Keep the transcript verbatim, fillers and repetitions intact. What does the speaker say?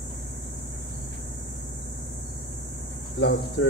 Laughter.